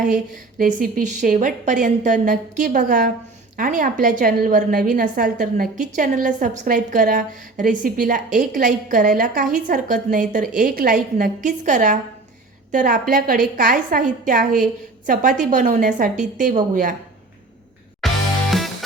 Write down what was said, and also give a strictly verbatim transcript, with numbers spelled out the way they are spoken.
आहे. रेसिपी शेवटपर्यंत नक्की बघा आणि आपल्या चॅनलवर नवीन असाल तर नक्कीच चॅनलला सबस्क्राईब करा. रेसिपीला एक लाईक करायला काहीच हरकत नाही, तर एक लाईक नक्कीच करा. तर आपल्याकडे काय साहित्य आहे चपाती बनवण्यासाठी ते बघूया.